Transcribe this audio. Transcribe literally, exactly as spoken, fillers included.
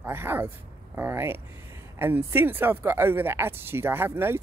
I have, all right? And since I've got over that attitude, I have noticed.